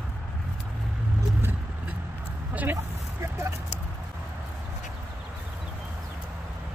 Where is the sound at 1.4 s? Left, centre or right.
Right.